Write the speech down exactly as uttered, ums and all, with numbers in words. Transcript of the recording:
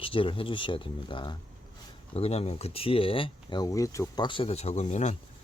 기재를 해 주셔야 됩니다. 왜냐면 그 뒤에 위에 쪽 박스에다 적으면은.